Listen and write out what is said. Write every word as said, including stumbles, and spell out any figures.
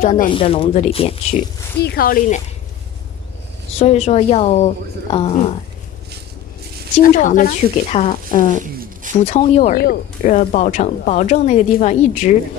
钻到你的笼子里边去。所以说要呃，经常的去给它嗯、呃、补充诱饵，呃，保证保证那个地方一直。